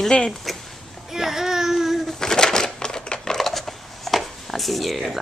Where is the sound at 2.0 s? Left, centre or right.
Centre.